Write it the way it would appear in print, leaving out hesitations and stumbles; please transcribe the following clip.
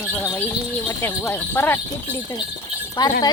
बाई वट्या परत तिथली तर पार.